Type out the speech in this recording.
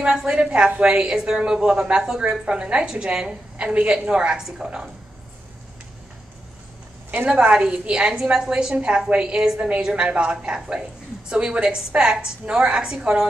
Demethylated pathway is the removal of a methyl group from the nitrogen, and we get noroxycodone. In the body, the N-demethylation pathway is the major metabolic pathway. So we would expect noroxycodone